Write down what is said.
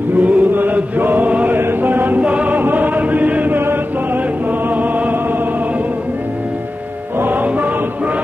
To the joys and the happiness I found on the